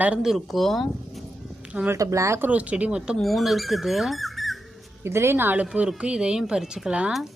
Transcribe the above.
வளர்ந்துருக்கும். நம்மள்ட்ட black rose செடி மொத்தம் 3 இருக்குது. இதுலேயும் 4 பூ இருக்குது. இதையும் பறிச்சுக்கலாம்.